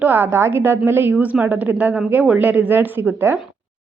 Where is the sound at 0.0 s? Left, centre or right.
Right.